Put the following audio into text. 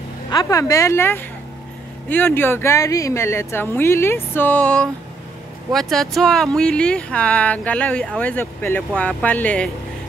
Hapa mbele hiyo ndio gari imeleta mwili, so watatoa mwili angalau aweze kupelekwa pale.